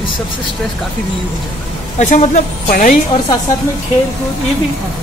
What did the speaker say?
इस सबसे स्ट्रेस काफ़ी रिलीव हो जाता है। अच्छा, मतलब पढ़ाई और साथ साथ में खेल कूद ये भी।